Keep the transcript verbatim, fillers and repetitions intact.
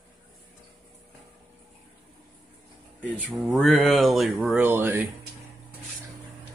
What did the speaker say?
Is really, really